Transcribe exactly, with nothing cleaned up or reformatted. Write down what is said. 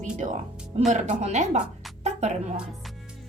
Відео. Мирного неба та перемоги!